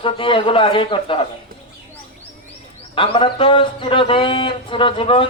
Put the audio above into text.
এগুলো আগেই করতে হবে। আমরা তো চিরদিন চিরজীবন।